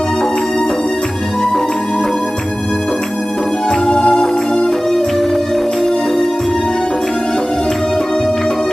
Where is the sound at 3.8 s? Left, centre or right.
Left.